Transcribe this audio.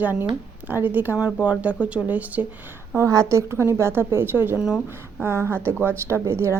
জানিও। আর এদিকে আমার বর দেখো চলে এসছে, ওর হাতে একটুখানি ব্যথা পেয়েছে, ওই জন্য হাতে গজটা বেঁধে।